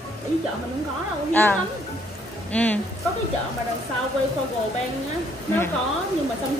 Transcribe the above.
Ở dưới chợ mình không có đâu, hiếm lắm. Có cái chợ mà đằng sau Wells Fargo Bank á, nó có, nhưng mà xong.